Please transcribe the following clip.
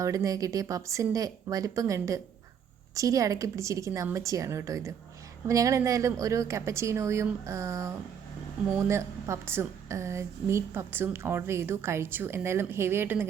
അവിടുന്ന് കിട്ടിയ പപ്സിന്റെ വലിപ്പം കണ്ട് ചിരി അടക്കി പിടിച്ചിരിക്കുന്ന അമ്മച്ചിയാണ് കേട്ടോ ഇത്. അപ്പോൾ ഞങ്ങൾ എന്തായാലും ഒരു കപ്പച്ചീനോയും 3 പപ്സും മീറ്റ് പപ്സും ഓർഡർ ചെയ്തു, കഴിച്ചു. എന്തായാലും ഹെവി ആയിട്ടൊന്നും.